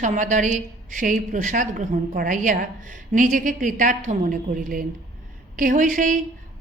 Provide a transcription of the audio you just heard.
সমাদরে সেই প্রসাদ গ্রহণ করাইয়া নিজেকে কৃতার্থ মনে করিলেন। কেহই সেই